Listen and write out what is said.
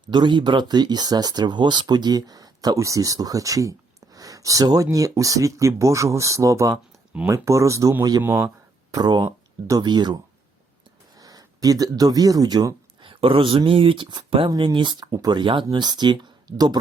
Дорогі брати і сестри в Господі та усі слухачі, сьогодні у світлі Божого Слова ми пороздумуємо про довіру. Під довірою розуміють впевненість у порядності,